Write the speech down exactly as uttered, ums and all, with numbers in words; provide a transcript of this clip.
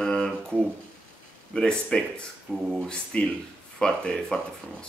Cu respect, cu stil, foarte, foarte frumos.